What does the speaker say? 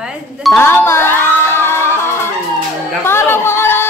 Tama! Parang mga